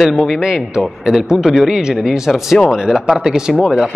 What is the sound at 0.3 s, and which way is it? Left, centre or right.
A man's voice, centre.